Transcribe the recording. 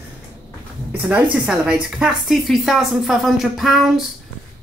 It's an Otis elevator. Capacity £3,500.